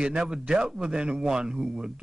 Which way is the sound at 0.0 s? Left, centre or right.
Right.